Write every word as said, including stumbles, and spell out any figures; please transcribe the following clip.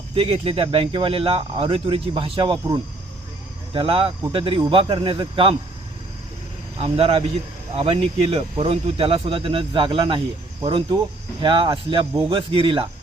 हप्ते घेतले त्या बँकेवाल्याला आरेतुरेची भाषा वापरून त्याला कुठंतरी उभा करण्याचं काम आमदार अभिजित आबांनी केलं, परंतु त्यालासुद्धा त्यानं जागला नाही. परंतु ह्या असल्या बोगसगिरीला.